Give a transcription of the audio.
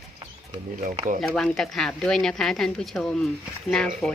ตอนนี้เราก็ ระวังตะขาบด้วยนะคะท่านผู้ชมหน้าฝน